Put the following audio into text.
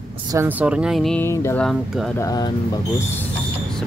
Sensornya ini dalam keadaan bagus.